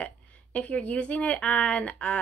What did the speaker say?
If you're using it on